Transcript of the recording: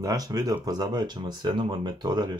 U današnjem videu pozabavit ćemo se jednom od metoda